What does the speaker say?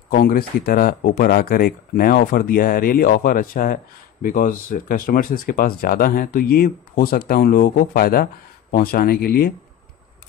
कांग्रेस की तरह ऊपर आकर एक नया ऑफ़र दिया है। रियली ऑफ़र अच्छा है because customers इसके पास ज़्यादा हैं, तो ये हो सकता है उन लोगों को फ़ायदा पहुंचाने के लिए।